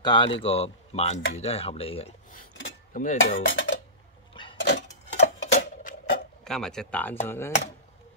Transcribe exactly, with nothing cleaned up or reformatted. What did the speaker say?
加呢個鰻魚都係合理嘅。咁咧就加埋隻蛋上去啦。